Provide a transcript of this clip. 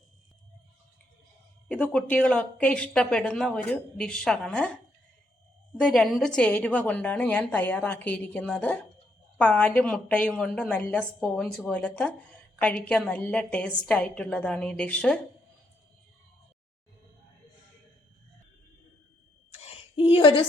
ഇത് കുട്ടികളൊക്കെ ഇഷ്ടപ്പെടുന്ന ഒരു ഡിഷാണ്. ഇത് രണ്ട് ചേരുവ കൊണ്ടാണ് ഞാൻ തയ്യാറാക്കിയിരിക്കുന്നത്. പാലും മുട്ടയും കൊണ്ട് നല്ല സ്പോഞ്ച് പോലത്തെ കഴിക്കാൻ നല്ല ടേസ്റ്റായിട്ടുള്ളതാണ് ഈ ഡിഷ്. ഈ ഒരു